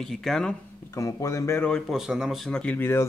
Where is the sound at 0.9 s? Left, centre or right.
Left.